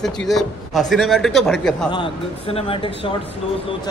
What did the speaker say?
चीजें, हाँ सिनेमैटिक तो भर के था। हाँ, cinematic shot slow slow.